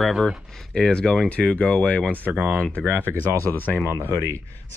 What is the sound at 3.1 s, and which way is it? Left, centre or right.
Speech, left.